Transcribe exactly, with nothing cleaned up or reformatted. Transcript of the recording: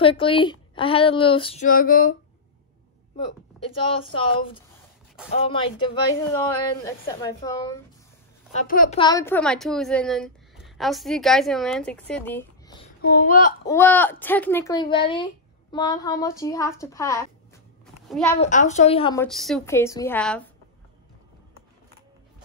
Quickly, I had a little struggle, but it's all solved. All my devices are in except my phone. I put probably put my tools in, and I'll see you guys in Atlantic City. Well, well, well technically ready. Mom, how much you have to pack? We have. I'll show you how much suitcase we have.